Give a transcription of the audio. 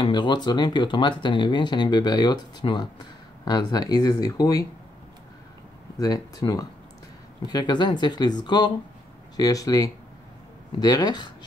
מרוץ אולימפי, אוטומטית אני מבין שאני בבעיות תנועה. אז ה-easy זיהוי זה תנועה. במקרה כזה אני צריך לזכור שיש לי דרך.